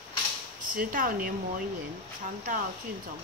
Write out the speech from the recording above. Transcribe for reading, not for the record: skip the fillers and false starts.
食道黏膜炎、肠道菌种。